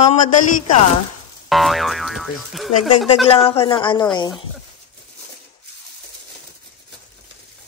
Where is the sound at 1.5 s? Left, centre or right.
Centre.